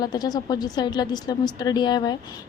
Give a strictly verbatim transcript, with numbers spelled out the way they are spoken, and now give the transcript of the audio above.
त्याच्याच अपोजिट साईडला दिसलं mister D I Y.